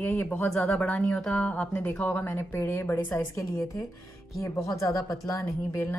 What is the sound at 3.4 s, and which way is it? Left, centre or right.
Speech, left.